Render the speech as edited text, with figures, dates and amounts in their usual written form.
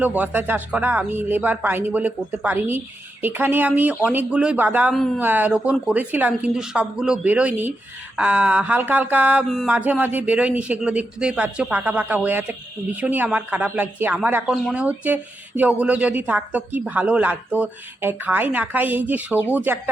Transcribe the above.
বস্তা চাষ করা, আমি লেবার পাইনি বলে করতে পারিনি। এখানে আমি অনেকগুলোই বাদাম রোপণ করেছিলাম, কিন্তু সবগুলো বেরোয়নি। হালকা হালকা মাঝে মাঝে বেরোয়নি, সেগুলো দেখতেই পাচ্ছ ফাঁকা ফাঁকা হয়ে আছে। ভীষণই আমার খারাপ লাগছে। আমার এখন মনে হচ্ছে যে ওগুলো যদি থাকতো কি ভালো লাগতো। খাই না খাই, এই যে সবুজ একটা।